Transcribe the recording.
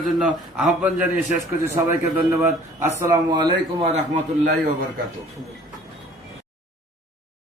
জন্য আহ্বান জানিয়ে শেষ করছি। সবাইকে ধন্যবাদ। আসসালামু আলাইকুম রহমতুল্লাহ বারকাতুহু।